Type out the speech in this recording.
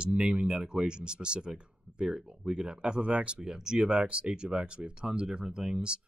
Naming that equation specific variable. We could have f of x, we have g of x, h of x, we have tons of different things.